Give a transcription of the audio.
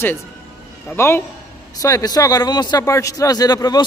Tá bom? Isso aí, pessoal. Agora eu vou mostrar a parte traseira pra vocês.